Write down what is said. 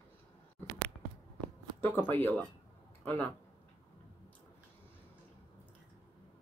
Только поела. Она.